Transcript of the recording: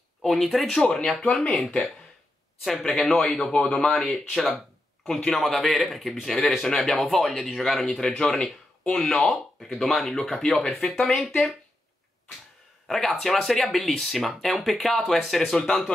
Ogni 3 giorni attualmente, sempre che noi dopo domani ce la continuiamo ad avere, perché bisogna vedere se noi abbiamo voglia di giocare ogni 3 giorni o no, perché domani lo capirò perfettamente. Ragazzi, è una Serie A bellissima, è un peccato essere soltanto